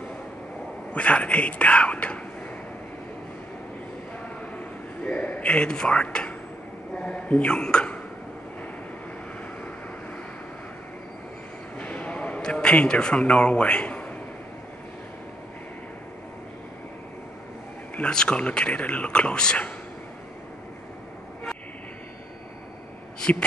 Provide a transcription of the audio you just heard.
Without a doubt, Edvard Munch, the painter from Norway. Let's go look at it a little closer. He